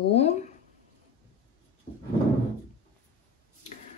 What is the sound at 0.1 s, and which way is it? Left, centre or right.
Speech, left.